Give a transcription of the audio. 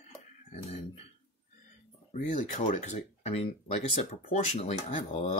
And then really coat it, because I mean, like I said, proportionately, I have a